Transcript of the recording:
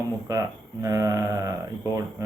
മമ്മൂക്ക ഇപ്പോൾ.